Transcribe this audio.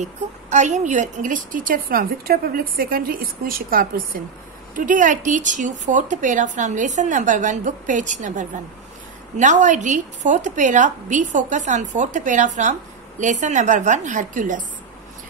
I am your English teacher from Victor Public Secondary School, Shikarpur, Sindh. Today I teach you fourth para from lesson number 1, book page number 1. Now I read fourth para. Be focus on fourth para from lesson number 1, Hercules.